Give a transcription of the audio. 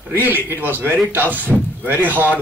Really, it was very tough, very hard.